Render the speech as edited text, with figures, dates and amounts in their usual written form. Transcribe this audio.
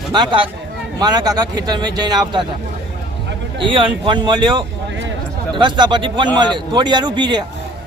મારા કાકા ખેતરમાં જઈને આવતા હતા, એ ફોન મળ્યો, રસ્તા પરથી ફોન મળ્યો, થોડી વાર ઊભી રહ્યા.